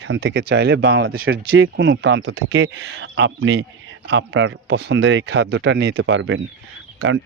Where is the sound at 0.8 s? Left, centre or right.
Right.